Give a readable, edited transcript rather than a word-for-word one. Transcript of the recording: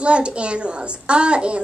Loved animals, all animals.